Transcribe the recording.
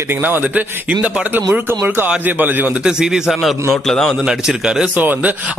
கேட்டீங்கன்னா வந்துட்டு இந்த படத்துல முழுக்க முழுக்க ஆர்ஜே பாலாஜி வந்துட்டு சீரியஸான ஒரு நோட்ல தான் வந்து நடிச்சிருக்காரு. சோ வந்து